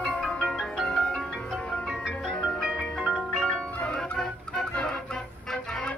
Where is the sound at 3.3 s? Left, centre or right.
Centre.